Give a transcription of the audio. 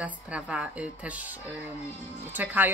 Sprawa też czekają.